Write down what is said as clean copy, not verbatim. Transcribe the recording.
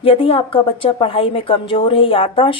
यदि आपका बच्चा पढ़ाई में कमजोर है, याददाश्त